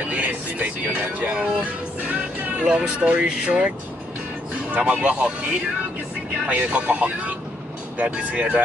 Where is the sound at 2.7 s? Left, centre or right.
Centre.